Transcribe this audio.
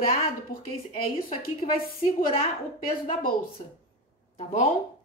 Porque é isso aqui que vai segurar o peso da bolsa, tá bom?